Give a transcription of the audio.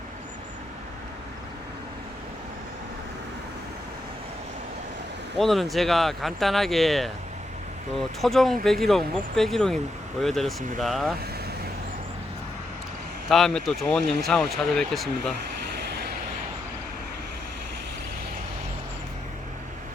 오늘은 제가 간단하게 그 토종 백일홍, 목백일홍 보여드렸습니다. 다음에 또 좋은 영상으로 찾아뵙겠습니다.